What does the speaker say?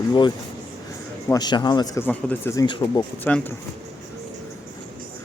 Львові. Площа Галицька знаходиться з іншого боку центру.